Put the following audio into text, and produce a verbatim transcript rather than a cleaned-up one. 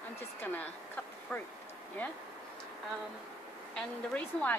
I'm just gonna cut the fruit, yeah? Um, and the reason why